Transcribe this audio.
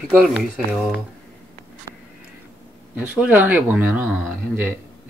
빛깔 보이세요? 소자 안에 보면은 현재